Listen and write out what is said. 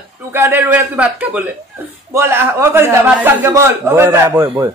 তোৰ কাৰণে ৰৈ আছো ভাত খাবলৈ। ব'ল, অ কলিতা, ভাত খামগে ব'ল। বৈ বাই, বৈ, বৈ।